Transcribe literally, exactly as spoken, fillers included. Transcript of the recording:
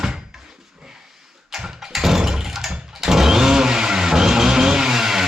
(no speech)